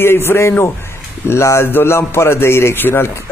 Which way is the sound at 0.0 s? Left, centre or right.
Left.